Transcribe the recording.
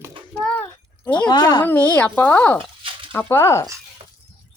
এই হচ্ছে আমার মেয়ে, আপা আপা।